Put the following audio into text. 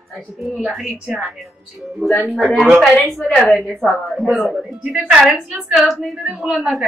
अशी ती इच्छा आहे आमची. मुलांमध्ये आणि पेरेंट्स मध्ये अवेअरनेस व्हावा. बरोबर आहे. जिथे पॅरेंट्सलाच कळत नाही तर ते मुलांना काय.